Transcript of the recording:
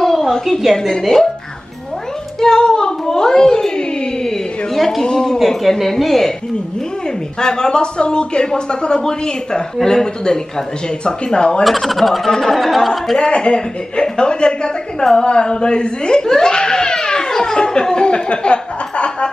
O que que é, nenê? É o amor. E aqui, o que que tem aqui? É nenê? É nenê? Ah, agora mostra o look aí, como você tá toda bonita. Ela é muito delicada, gente. Só que não, olha só. Ela é muito delicada que não. Olha, um, dois e...